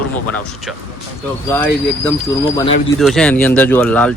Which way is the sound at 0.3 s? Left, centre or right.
Centre.